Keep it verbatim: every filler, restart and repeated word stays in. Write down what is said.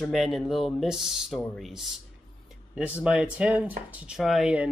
Man and Little Miss stories. This is my attempt to try and